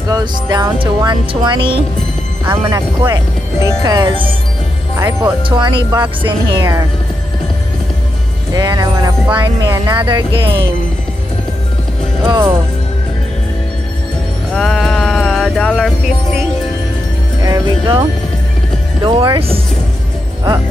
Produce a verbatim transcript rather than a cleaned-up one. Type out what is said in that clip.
Goes down to one twenty. I'm gonna quit because I put twenty bucks in here. Then I'm gonna find me another game. Oh, uh, dollar fifty. There we go. Doors. Oh,